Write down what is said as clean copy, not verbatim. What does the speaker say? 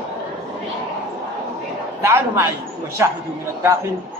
تعالوا معي وشاهدوا من الداخل.